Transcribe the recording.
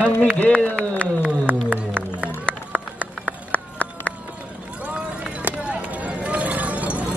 Miguel.